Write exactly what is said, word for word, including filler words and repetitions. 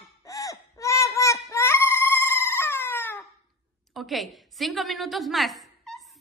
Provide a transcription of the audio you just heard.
Ok, cinco minutos más.